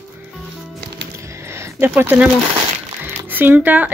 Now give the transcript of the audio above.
Después tenemos cinta.